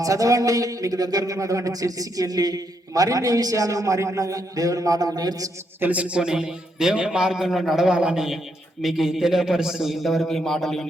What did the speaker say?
చదవండి. మీకు దగ్గర ఉన్నటువంటి చర్చికి వెళ్ళి మరిన్ని విషయాలు, మరిన్ని దేవుని మాటలు తెలుసుకొని దేవుని మార్గంలో నడవాలని మీకు తెలియపరుస్తూ ఇంతవరకు ఈ మాటలు.